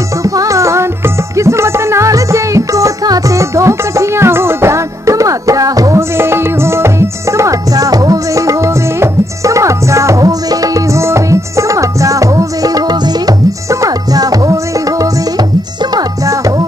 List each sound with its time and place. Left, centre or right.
0.2 s music: right
5.9 s music: right
11.0 s music: right